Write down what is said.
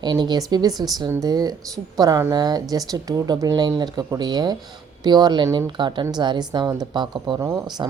இன்றைக்கி எஸ்பிபி சில்க்ஸ்லேருந்து சூப்பரான ஜஸ்ட் 299 இருக்கக்கூடிய pure linen cotton sarees தான் வந்து பார்க்க போகிறோம்.